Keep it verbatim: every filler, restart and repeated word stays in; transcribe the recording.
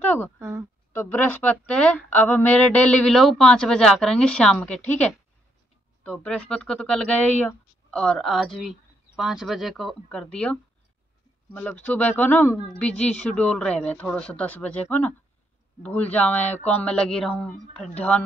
तो हाँ। तो बृहस्पति अब मेरे डेली व्लॉग पाँच बजे आ करेंगे शाम के, ठीक है। तो बृहस्पति को तो कल गए ही हो और आज भी पाँच बजे को कर दियो। मतलब सुबह को ना बिजी शेड्यूल रहे थोड़ा सा, दस बजे को ना भूल जावें, काम में लगी रहूँ, फिर ध्यान।